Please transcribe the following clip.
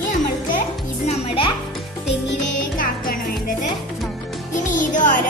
ഇനി നമ്മൾക്ക് ഇത് നമ്മുടെ തെങ്ങിലേക്ക് ആക്കുകയാണ് വേണ്ടത്. ഇനി ഇത് ഓരോ